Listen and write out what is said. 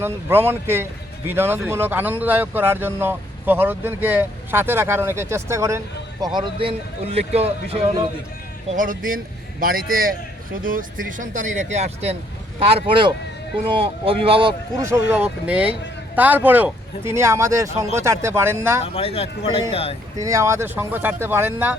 ভ্রমণকে বিনোদনমূলক আনন্দদায়ক করার জন্য ফখরুদ্দিনকে সাথে রাখার অনেকে চেষ্টা করেন। ফখরুদ্দিন উল্লেখ্য বিষয় হলো, ফখরুদ্দিন বাড়িতে শুধু স্ত্রী সন্তানই রেখে আসছেন, তারপরেও কোনো অভিভাবক, পুরুষ অভিভাবক নেই। তারপরেও তিনি আমাদের সঙ্গ ছাড়তে পারেন না, তিনি আমাদের সঙ্গ ছাড়তে পারেন না।